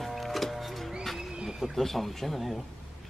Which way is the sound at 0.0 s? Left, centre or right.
Centre.